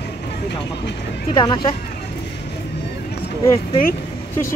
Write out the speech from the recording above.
Chị đào nó sẽ. See?